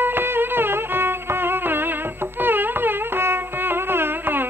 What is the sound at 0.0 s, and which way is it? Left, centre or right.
Music, right.